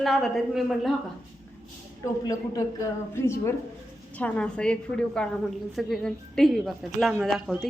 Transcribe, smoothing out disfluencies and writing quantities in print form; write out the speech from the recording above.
नादात आहेत. मी म्हणलं हो का टोपलं कुठं फ्रीजवर छान असं एक व्हिडिओ काढा म्हटलं. सगळेजण TV बघतात, लांब दाखवते.